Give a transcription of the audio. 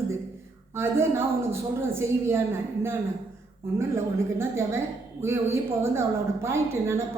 அது நான் உனக்கு சொல்கிறேன், செய்வியான்னு. என்னன்னு? ஒன்றும் இல்லை, உனக்கு என்ன தேவை? இப்போ வந்து அவளோட பாயிண்ட் என்னென்னா.